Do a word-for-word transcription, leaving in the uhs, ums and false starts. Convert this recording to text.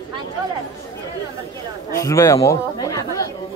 Suzma ham ol.